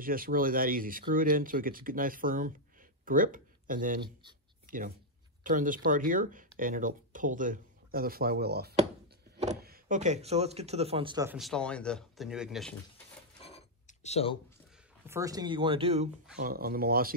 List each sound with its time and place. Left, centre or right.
0.0 s speech: right
11.3 s speech: centre
13.4 s a sound: centre
15.0 s speech: centre; by 17.1 s right